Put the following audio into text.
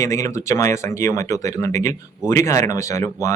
എന്തെങ്കിലും തുച്ഛമായ സംഖ്യയോ മറ്റോ തരുന്നുണ്ടെങ്കിൽ ഒരു കാരണവശാലും.